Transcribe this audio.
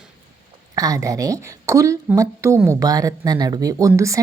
ಆದರೆ ಕುಲ್ ಮತ್ತು ಮುಬಾರತ್ನ ನಡುವೆ ಒಂದು ಸಣ್ಣ.